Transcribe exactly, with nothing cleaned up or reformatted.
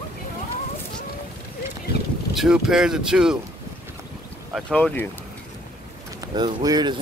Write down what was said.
Two pairs of two. I told you. It was weird as